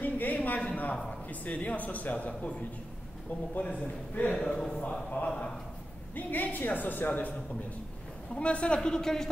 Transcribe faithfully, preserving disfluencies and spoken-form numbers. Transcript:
Ninguém imaginava que seriam associados à Covid, como, por exemplo, perda do olfato paladar. Ninguém tinha associado isso no começo. No começo era tudo o que a gente